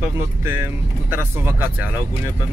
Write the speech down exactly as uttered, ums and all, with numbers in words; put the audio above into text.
Pewno tym, no teraz są wakacje, ale ogólnie pewno.